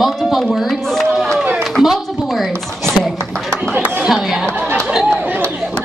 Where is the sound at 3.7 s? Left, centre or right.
Right.